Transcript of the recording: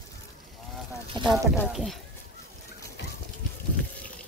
पटा पटा के।